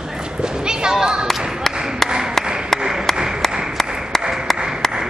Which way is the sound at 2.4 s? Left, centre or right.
Centre.